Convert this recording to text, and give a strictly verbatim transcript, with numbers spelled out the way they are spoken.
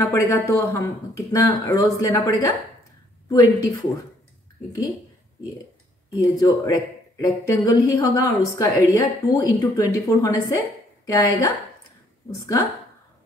पड़ेगा तो हम कितना रोज लेना पड़ेगा? ट्वेंटी फोर, क्योंकि ये ये जो रेक्टेंगल ही होगा और उसका area two into twenty four होने से क्या आएगा उसका?